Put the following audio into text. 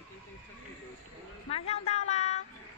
马上到啦。